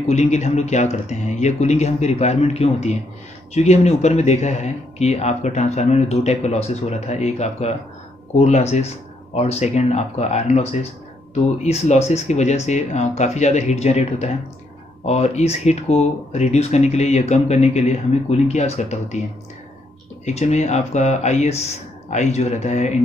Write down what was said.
Cooling के लिए हम लोग क्या करते हैं, या कूलिंग की हमको रिक्वायरमेंट क्यों होती है? क्योंकि हमने ऊपर में देखा है कि आपका ट्रांसफार्मर में दो टाइप का लॉसेस हो रहा था, एक आपका कोर लॉसेस और सेकंड आपका आयरन लॉसेस। तो इस लॉसेस की वजह से काफ़ी ज़्यादा हीट जनरेट होता है और इस हीट को रिड्यूस करने के लिए या कम करने के लिए हमें कूलिंग की आवश्यकता होती है। एक्चुअल में आपका ISI जो रहता है,